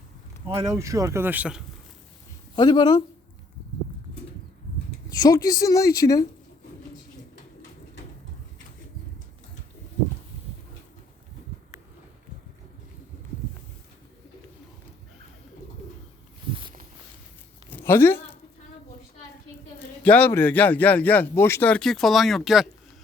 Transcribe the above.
Hala uçuyor arkadaşlar. Hadi Baran. Sok gitsin lan içine. Hadi. Bir tane boşta erkek de verebilir. Gel buraya, gel gel gel. Boşta erkek falan yok, gel.